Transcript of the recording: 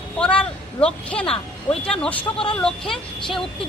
করার লক্ষ্যে না, ওইটা নষ্ট করার লক্ষ্যে সে উক্তি।